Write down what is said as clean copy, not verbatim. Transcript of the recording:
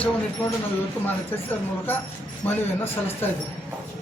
ಇಟ್ಕೊಂಡು ನಾವು ಇವತ್ತು ಮಾನ್ಯ ತಹಸೀಲ್ದಾರ್ ಮೂಲಕ ಮನವಿಯನ್ನು ಸಲ್ಲಿಸ್ತಾ ಇದ್ದೀವಿ.